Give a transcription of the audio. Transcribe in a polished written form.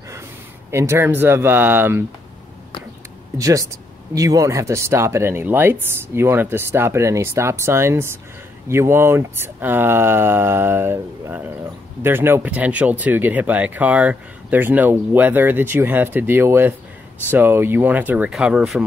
In terms of just, you won't have to stop at any lights. You won't have to stop at any stop signs. You won't, I don't know. There's no potential to get hit by a car. There's no weather that you have to deal with. So you won't have to recover from